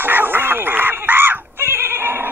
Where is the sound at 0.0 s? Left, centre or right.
Right.